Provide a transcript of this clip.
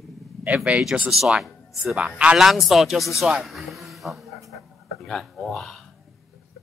FA 就是帅，是吧？阿朗索就是帅啊！你看，哇。